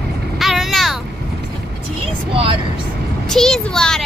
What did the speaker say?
I don't know. Teeswaters. Teeswater.